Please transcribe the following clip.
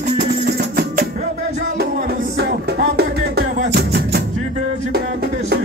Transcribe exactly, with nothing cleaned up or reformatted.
Eu vejo a lua no céu, amor quem quer vai sentir. De verde, branco, deixa.